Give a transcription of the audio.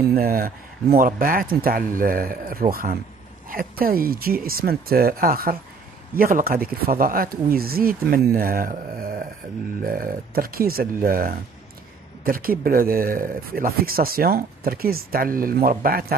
المربعات نتاع الرخام حتى يجي اسمنت آخر يغلق هذيك الفضاءات ويزيد من التركيز، تركيب la fixation، تركيز تاع المربعات.